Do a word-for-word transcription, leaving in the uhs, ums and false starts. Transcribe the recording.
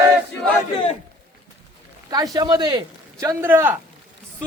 शिवाजी. आकाशामध्ये चंद्र.